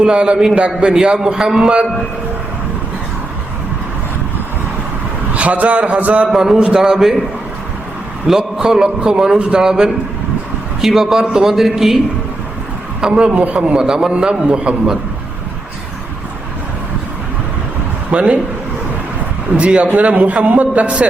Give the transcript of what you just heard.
আলামিন ডাকবেন, ইয়া মুহাম্মদ। হাজার হাজার মানুষ দাঁড়াবে, লক্ষ লক্ষ মানুষ দাঁড়াবেন। কি ব্যাপার, তোমাদের কি? আমরা মুহাম্মদ, আমার নাম মুহাম্মদ। মানে জি আপনারা মুহাম্মদ ডাকছেন।